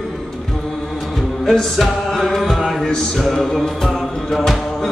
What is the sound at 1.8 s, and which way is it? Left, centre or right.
Music, centre.